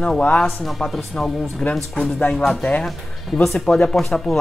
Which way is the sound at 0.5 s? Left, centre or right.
Centre.